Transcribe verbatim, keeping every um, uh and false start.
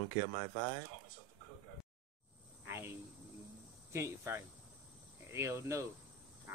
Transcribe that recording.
Don't care my vibe. I can't fight. Hell no.